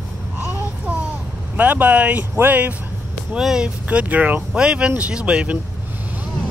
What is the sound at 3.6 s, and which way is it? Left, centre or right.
Speech, centre.